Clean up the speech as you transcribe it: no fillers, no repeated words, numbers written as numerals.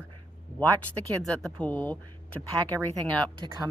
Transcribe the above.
watch the kids at the pool, to pack everything up, to come